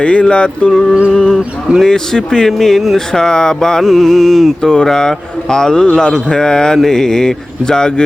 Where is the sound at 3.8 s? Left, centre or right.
Centre.